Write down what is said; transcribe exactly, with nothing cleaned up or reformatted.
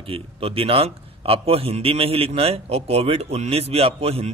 की। तो दिनांक आपको हिंदी में ही लिखना है और कोविड उन्नीस भी आपको हिंदी।